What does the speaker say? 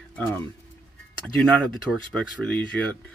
I do not have the torque specs for these yet.